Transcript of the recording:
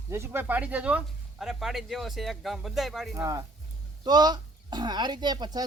જયસુખભાઈ, પાડી દેજો. અરે, પાડી જ દેવો છે એક ગામ બધાય પાડી. હા, તો આ રીતે 50.